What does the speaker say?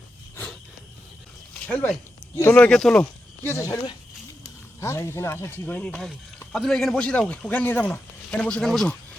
শাহিল ভাই, কি তোলো একে তোলো। কি আছে শাহিল ভাই? ভাই, এখানে আসা ঠিক হয়নি ভাই। আব্দুল্লাহ, এখানে বসে দাও, ওখানে নিয়ে যাবো না, এখানে বসো, এখানে বসো।